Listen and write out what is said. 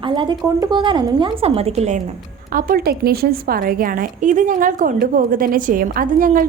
അല്ലാതെ കൊണ്ടുപോകാനൊന്നും ഞാൻ സമ്മതിക്കില്ല എന്ന്. അപ്പോൾ ടെക്നീഷ്യൻസ് പറയുകയാണ്, ഇത് ഞങ്ങൾ കൊണ്ടുപോകുക തന്നെ ചെയ്യും, അത് ഞങ്ങളുടെ